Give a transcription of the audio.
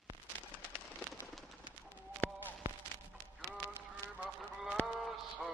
Que tu es ma faiblesse.